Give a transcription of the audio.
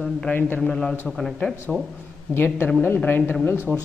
Drain terminal also connected. So gate terminal, drain terminal, source.